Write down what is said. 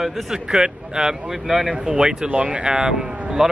This is Kurt. We've known him for way too long. A lot